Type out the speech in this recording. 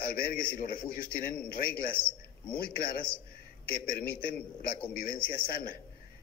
Albergues y los refugios tienen reglas muy claras que permiten la convivencia sana.